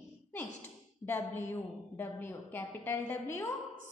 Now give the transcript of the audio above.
Next W, W, capital W.